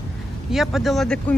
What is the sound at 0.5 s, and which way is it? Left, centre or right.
Speech, centre.